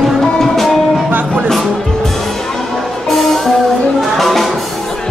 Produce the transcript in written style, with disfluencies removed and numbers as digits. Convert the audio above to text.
Pa kole sou.